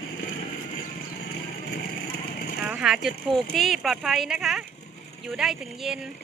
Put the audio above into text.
เอาหาจุดผูกที่ปลอดภัยนะคะ อยู่ได้ถึงเย็น